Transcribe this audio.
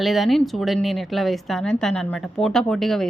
రాలేదని చూడండి నేను ఎట్లా వేస్తానని తను అనమాట. పోటా పోటీగా.